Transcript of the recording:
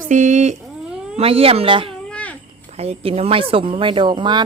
FC มาเยี่ยมแหละ ไผอยากกินหน่อไม้ส้มหน่อไม้ดองมา